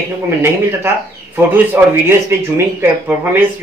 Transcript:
देखने को नहीं मिलता था। फोटोज और वीडियोस पे जूमिंग परफॉर्मेंस।